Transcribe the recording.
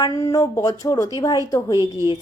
বছর অতিবাহিত হয়ে গিয়েছে।